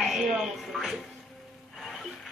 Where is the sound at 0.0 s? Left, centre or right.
Centre.